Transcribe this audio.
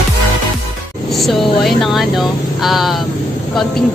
So, ayun na nga, no. Konting